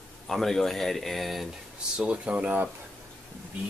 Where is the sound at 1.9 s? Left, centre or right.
Centre.